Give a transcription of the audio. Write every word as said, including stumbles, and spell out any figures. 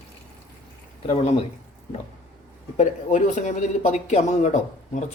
ഇത്ര വെള്ളം മതി കേട്ടോ. ഇപ്പം ഒരു ദിവസം കഴിയുമ്പോൾ ഇത് പതുക്കെ അമങ്ങും കേട്ടോ. മറിച്ച്.